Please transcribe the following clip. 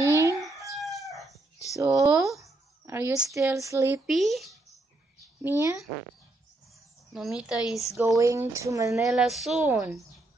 So, are you still sleepy, Mia? Mamita is going to Manila soon.